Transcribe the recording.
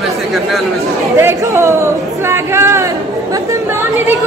देखो स्वैगर, मतलब मैम।